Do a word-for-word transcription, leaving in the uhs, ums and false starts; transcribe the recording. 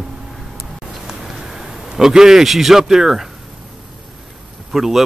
Okay, she's up there. I put a level.